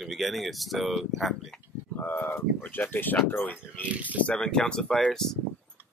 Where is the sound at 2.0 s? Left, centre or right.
Left.